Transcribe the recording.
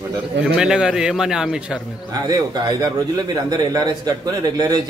MLA గారు ఏమని హామీ ఇచ్చారు మీకు? అదే ఒక 5-6 రోజుల్లో మీరు అందరు ఎల్ఆర్ఎస్ కట్టుకుని రెగ్యులరైజ్.